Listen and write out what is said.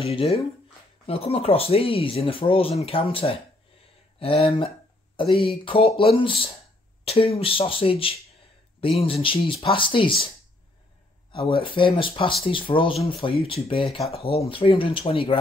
You do. And I come across these in the frozen counter. Are the Copeland's 2 sausage, beans and cheese pasties. Our famous pasties frozen for you to bake at home. 320 grams.